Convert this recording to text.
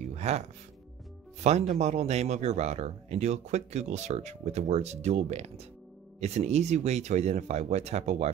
You have. Find the model name of your router and do a quick Google search with the words dualband. It's an easy way to identify what type of Wi-Fi.